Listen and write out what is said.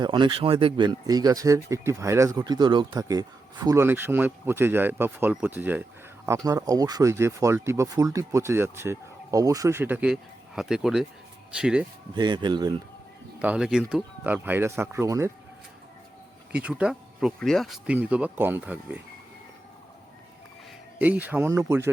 অনেক সময় দেখবেন এই গাছের একটি ভাইরাস ঘটিত রোগ থাকে, ফুল অনেক সময় পচে যায় বা ফল পচে যায়। আপনার অবশ্যই যে ফলটি বা ফুলটি পচে যাচ্ছে অবশ্যই সেটাকে হাতে করে ছিঁড়ে ভেঙে ফেলবেন, তাহলে কিন্তু তার ভাইরাস আক্রমণের কিছুটা প্রক্রিয়া স্তিমিত বা কম থাকবে। এই সামান্য পরিচর্যা।